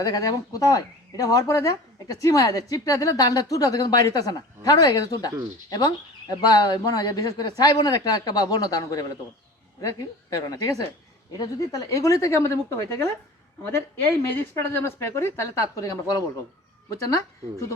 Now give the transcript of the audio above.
দেখা যায় এবং কোথায় হয় এটা হওয়ার পরে দেয় একটা চিমায়া দেয়, চিপটা দিলে ধানটা তুটা দেখেন বাইরে হইতেছে না, খাড়ো হয়ে গেছে তুটা। এবং বা মনে হয় যে বিশেষ করে ছাই বনের একটা একটা বা বর্ণ দান করে ফেলে, তখন এটা কি বেরো না, ঠিক আছে? এটা যদি তাহলে এগুলি থেকে আমাদের মুক্ত হইতে গেলে আমাদের এই ম্যাজিক স্প্রেটা যদি আমরা স্প্রে করি তাহলে তাৎক্ষণিক আমরা ফলাফল পাবো, বুঝছেন না? শুধু।